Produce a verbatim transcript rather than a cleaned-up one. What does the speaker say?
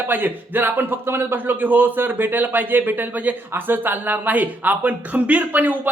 पाहिजे. जर आपण फक्त म्हणत बसलो की हो सर, भेटायला पाहिजे, भेटायला पाहिजे, असं चालणार नाही. आपण खंबीरपणे उभा.